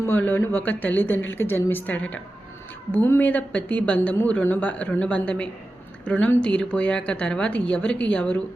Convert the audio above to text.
కుటుంబంలోని ఒక తల్లిదండ్రులకి జన్మిస్తాడట. భూమి మీద ప్రతి బంధము రుణబంధమే. రుణం తీరిపోయాక తర్వాత ఎవరికి ఎవరు.